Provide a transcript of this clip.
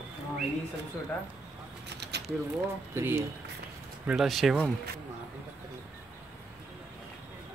हाँ ये सबसे छोटा, फिर वो प्रिय। बेटा शिवम।